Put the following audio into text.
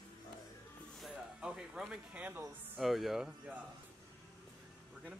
Alright, say that. Okay, Roman candles. Oh yeah? Yeah. We're gonna